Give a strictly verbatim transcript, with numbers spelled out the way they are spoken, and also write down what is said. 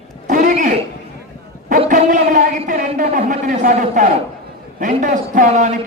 తిరిగి ఒక్క అంగుళం లాగితే రెండో బహుమతిని సాధిస్తారు. రెండో స్థానానికి.